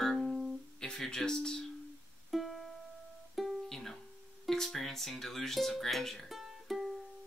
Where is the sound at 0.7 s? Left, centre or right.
Centre.